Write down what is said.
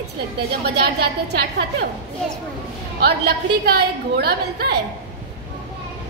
अच्छा लगता है जब बाजार जाते हो, चाट खाते हो? Yes ma'am. और लकड़ी का एक घोड़ा मिलता है।